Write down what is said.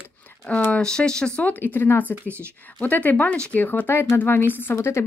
6600 и 13 тысяч. Вот этой баночки хватает на 2 месяца. Вот этой